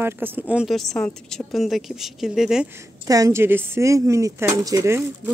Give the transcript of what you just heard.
Markasının 14 santim çapındaki bu şekilde de tenceresi, mini tencere. Bu